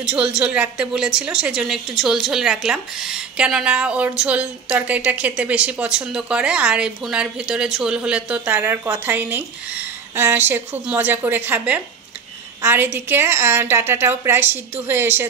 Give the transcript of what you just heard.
ঝোল ঝোল রাখতে বলেছিল, সেজন্য একটু ঝোল ঝোল রাখলাম, কেননা ওর ঝোল তরকারিটা খেতে বেশি পছন্দ করে। আর এই ভুনার ভিতরে ঝোল হলে তো তার আর কথাই নেই, সে খুব মজা করে খাবে। আর এদিকে ডাটাটাও প্রায় সিদ্ধ হয়ে এসেছে।